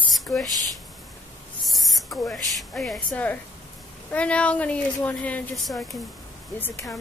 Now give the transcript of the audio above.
Squish. Squish. Okay, so right now I'm going to use one hand just so I can use the camera.